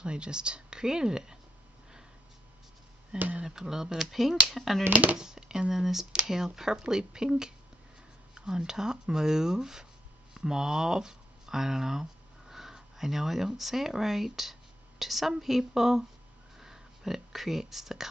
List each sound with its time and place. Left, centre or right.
0.0 s a woman's voice: right
3.1 s speech: centre
5.1 s speech: centre
16.5 s a sound: centre